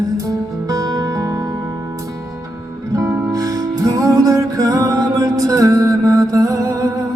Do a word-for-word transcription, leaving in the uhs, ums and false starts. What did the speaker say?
눈을 감을 때마다.